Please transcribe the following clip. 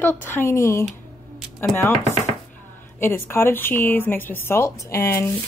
Little tiny amounts. It is cottage cheese mixed with salt and